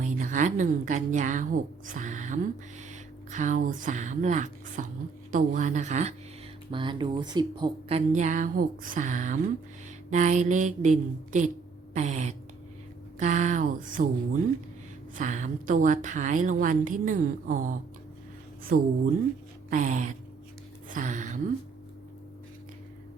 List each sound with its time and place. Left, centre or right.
0.0 s a woman's voice: right
15.1 s a woman's voice: right